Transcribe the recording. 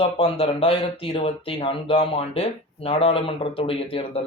அப்போ அந்த 2024ஆம் ஆண்டு நாடாளுமன்றத்துடைய தேர்தல்.